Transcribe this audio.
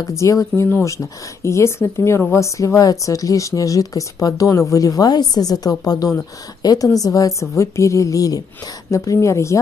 Делать не нужно. И если, например, у вас сливается лишняя жидкость в поддон и выливается из этого поддона, это называется вы перелили. Например, я